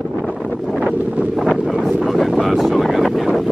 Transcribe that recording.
That's the only advice y'all I gotta give.